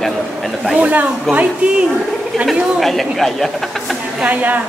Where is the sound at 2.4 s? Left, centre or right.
Centre.